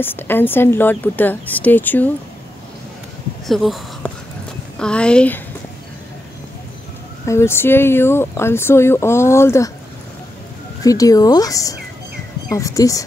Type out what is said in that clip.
Ancient Lord Buddha statue. So I will show you all the videos of this.